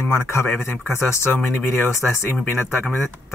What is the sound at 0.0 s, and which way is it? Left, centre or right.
A man's voice, left.